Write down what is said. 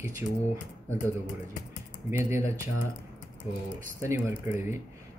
چې وو دلته ته وګوره جي، بیا دې له چا په ستنې ورکړې وي.